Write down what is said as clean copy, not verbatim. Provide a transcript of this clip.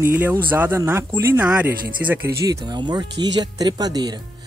Baunilha usada na culinária, gente. Vocês acreditam? É uma orquídea trepadeira.